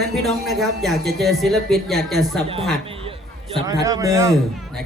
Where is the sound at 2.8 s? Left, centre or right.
Right.